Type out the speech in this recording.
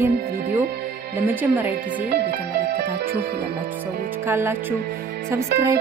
ይህን ቪዲዮ ለመጀመሪያ ጊዜ እየተመለከታችሁ ያላችሁ ሰዎች ካላችሁ subscribe።